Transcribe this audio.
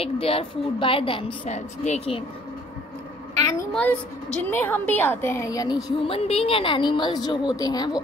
Their food by themselves. देखिए, animals जिनमें हम भी आते हैं, यानी human being and animals जो होते हैं वो।